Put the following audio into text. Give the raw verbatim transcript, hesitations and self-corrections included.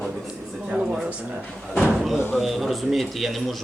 Головою осередку? Ну, е, ви розумієте, я не можу.